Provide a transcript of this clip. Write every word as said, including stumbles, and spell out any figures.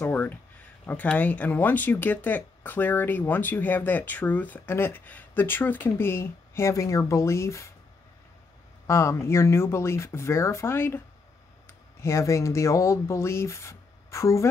Sword. Okay, and once you get that clarity, once you have that truth, and it the truth can be having your belief, um, your new belief verified, having the old belief proven.